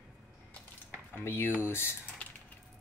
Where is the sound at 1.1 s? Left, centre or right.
Left.